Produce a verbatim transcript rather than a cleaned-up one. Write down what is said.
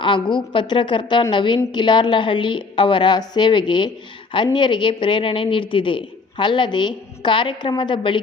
ಹಾಗೂ ಪತ್ರಕರ್ತ ನವೀನ್ ಕಿಲಾರ್ಲಹಳ್ಳಿ ಅವರ ಸೇವೆಗೆ ಅನ್ಯರಿಗೆ ಪ್ರೇರಣೆ ನೀಡ್ತಿದೆ. ಅಲ್ಲದೆ ಕಾರ್ಯಕ್ರಮದ ಬಳಿಕ.